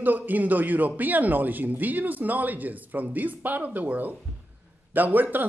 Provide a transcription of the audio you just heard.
Indo-European knowledge, indigenous knowledges from this part of the world that were